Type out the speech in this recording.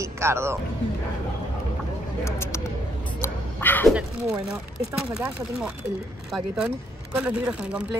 Ricardo. Bueno, estamos acá, ya tengo el paquetón con los libros que me compré.